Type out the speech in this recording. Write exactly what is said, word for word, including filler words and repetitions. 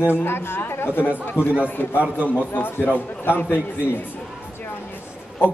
Natomiast który nas bardzo mocno wspierał w tamtej Krynicy.